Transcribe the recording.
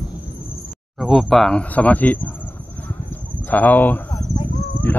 พระรูปปางสมาธิ ถ้าเฮาอยู่ท